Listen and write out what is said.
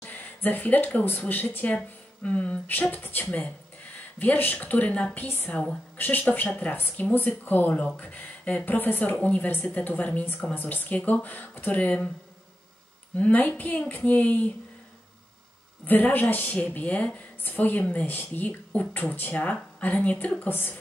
Za chwileczkę usłyszycie Szept ćmy. Wiersz, który napisał Krzysztof Szatrawski, muzykolog, profesor Uniwersytetu Warmińsko-Mazurskiego, który najpiękniej wyraża siebie, swoje myśli, uczucia, ale nie tylko.